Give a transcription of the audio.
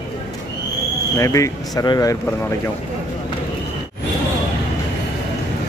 Maybe survive ஆகிருப்பார் நாளைக்கும்.